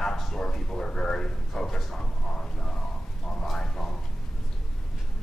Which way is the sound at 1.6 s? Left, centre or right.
Centre.